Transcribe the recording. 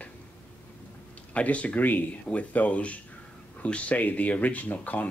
I disagree with those who say the original